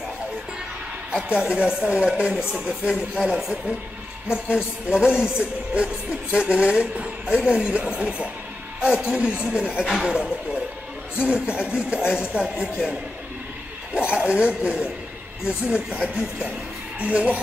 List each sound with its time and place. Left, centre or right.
1.1 s speech: centre
4.3 s speech: right
14.2 s speech: right
17.0 s speech: right